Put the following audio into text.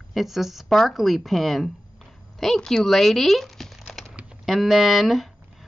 It's a sparkly pen. Thank you, lady. And then